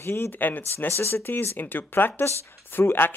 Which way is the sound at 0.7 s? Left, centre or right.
Left.